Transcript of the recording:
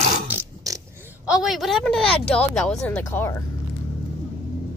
Oh wait, what happened to that dog that was in the car?